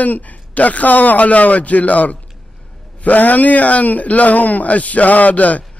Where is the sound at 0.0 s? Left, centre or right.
Left.